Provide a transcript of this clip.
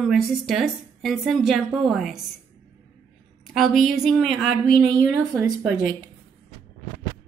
Resistors and some jumper wires. I'll be using my Arduino Uno for this project.